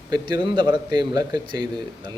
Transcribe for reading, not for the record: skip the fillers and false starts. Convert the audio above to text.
பெற்றிருந்த வரத்தையும் இழக்கச் செய்து.